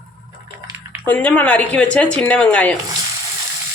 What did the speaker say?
கொஞ்சமாக நறுக்கி வச்ச சின்ன வெங்காயம்.